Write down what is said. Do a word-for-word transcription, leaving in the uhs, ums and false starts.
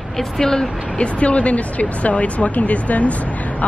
It's still it's still within the strip, so it's walking distance.